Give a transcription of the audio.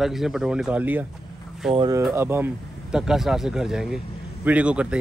किसी ने पेट्रोल निकाल लिया और अब हम धक्का स्टार से घर जाएंगे। वीडियो को करते हैं।